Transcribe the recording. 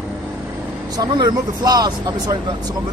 So I'm going to remove the flowers, I mean, sorry, some of the